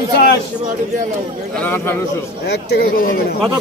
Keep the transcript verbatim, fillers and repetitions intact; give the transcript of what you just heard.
এক টাকা কম হবে না। কত?